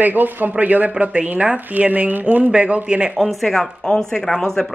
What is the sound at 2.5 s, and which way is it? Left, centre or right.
Speech, right.